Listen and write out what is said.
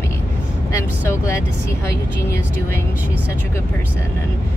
Me. I'm so glad to see how Eugenia's doing. She's such a good person, and